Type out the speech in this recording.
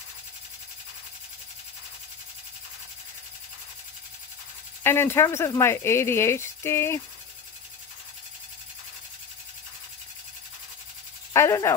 And in terms of my ADHD, I don't know.